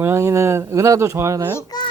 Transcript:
고양이는 은하도 좋아하나요?